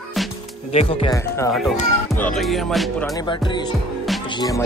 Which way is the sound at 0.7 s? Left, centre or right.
Centre.